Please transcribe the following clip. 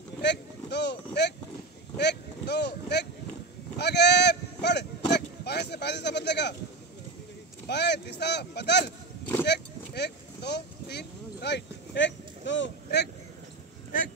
1 2 1 1 2 1, आगे बढ़, चेक। बाएं से बाएं दिशा बदलेगा, बाएं दिशा बदल, चेक। 1 2 3 राइट, 1 2 1 1।